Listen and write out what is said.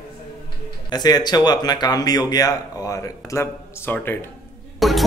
ऐसे अच्छा हुआ, अपना काम भी हो गया और मतलब सॉर्टेड।